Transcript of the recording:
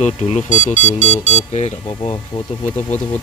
Foto dulu, foto dulu. Oke, nggak apa-apa. Foto, foto, foto, foto.